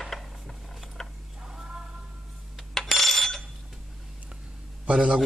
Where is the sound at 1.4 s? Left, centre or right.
Centre.